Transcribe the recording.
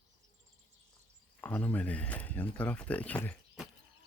Hanımeli. Yan tarafta ekili.